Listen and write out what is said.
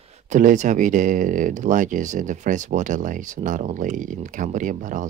Tonle Sap is the largest in the freshwater lakes, not only in Cambodia but also.